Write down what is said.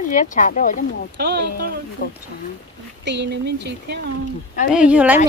Rét chả đâu cho một. Thôi, tì nữa mình chỉ theo. Bây giờ lấy.